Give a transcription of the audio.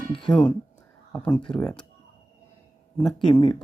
घेऊन आपण फिरूयात. नक्की मी.